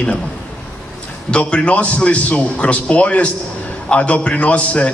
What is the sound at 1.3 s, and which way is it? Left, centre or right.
A man's voice, centre.